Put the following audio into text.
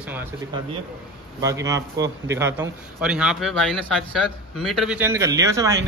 वहाँ से दिखा दिया, बाकी मैं आपको दिखाता हूँ। और यहाँ पे भाई ने साथ साथ मीटर भी चेंज कर लिया वैसे भाई ने।